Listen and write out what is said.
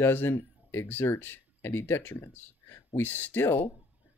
Doesn't exert any detriments. We still